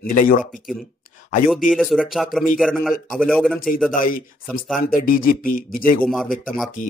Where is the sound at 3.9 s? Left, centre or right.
Left.